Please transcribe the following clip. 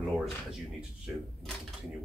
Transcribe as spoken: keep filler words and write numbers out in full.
Lord as you needed to do, and you can continue.